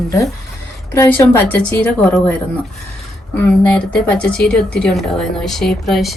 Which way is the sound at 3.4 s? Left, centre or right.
Centre.